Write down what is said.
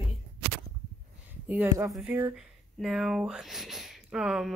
You guys off of here. Now,